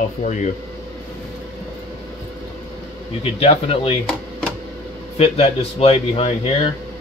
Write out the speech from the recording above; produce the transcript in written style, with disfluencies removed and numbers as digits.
For you. You could definitely fit that display behind here.